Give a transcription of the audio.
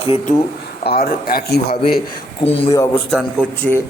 কেতু, আর একইভাবে কুম্ভে অবস্থান করছে।